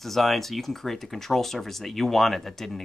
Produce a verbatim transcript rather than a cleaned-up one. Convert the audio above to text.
Design so you can create the control surface that you wanted that didn't